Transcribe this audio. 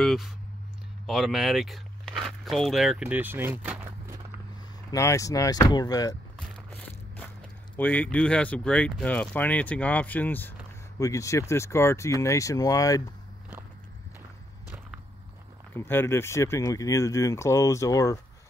Roof, automatic, cold air conditioning. Nice, nice Corvette. We do have some great financing options. We can ship this car to you nationwide. Competitive shipping. We can either do enclosed or